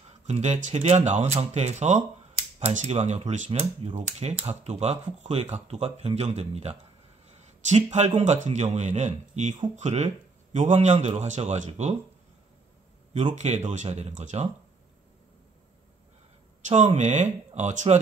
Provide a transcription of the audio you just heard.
근데 최대한 나온 상태에서 반시계 방향 돌리시면 이렇게 각도가, 후크의 각도가 변경됩니다. G80 같은 경우에는 이 후크를 요 방향대로 하셔가지고 이렇게 넣으셔야 되는 거죠. 처음에 출하.